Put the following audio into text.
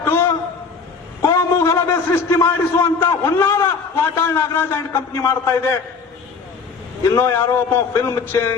ಕೋಮು ಗಲಭೆ ಸೃಷ್ಟಿ ಮಾಡಿಸುವಂತ ಹುನ್ನಾರ ವಾಟಾಳ್ ನಾಗರಾಜ್ ಅಂಡ್ ಕಂಪನಿ ಮಾಡ್ತಾ ಇದೆ. ಇನ್ನೂ ಯಾರೋ ಒಬ್ಬ ಫಿಲ್ಮ್.